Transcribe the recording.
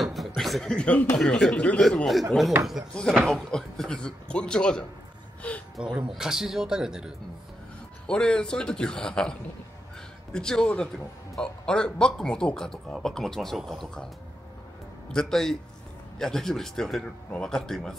いや、ありますよ。全然そこ。俺も。そしたら、こんにちはじゃん。俺もう仮死状態で寝る。俺、そういう時は、一応、なんていうの、あれ、バッグ持とうかとか、バッグ持ちましょうかとか、絶対、いや、大丈夫ですって言われるのは分かっています。